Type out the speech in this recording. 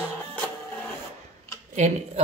Any.